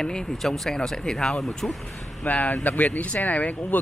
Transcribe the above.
Ý, thì trông xe nó sẽ thể thao hơn một chút. Và đặc biệt những chiếc xe này em cũng vừa.